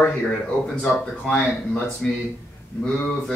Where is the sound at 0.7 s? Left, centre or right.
Centre.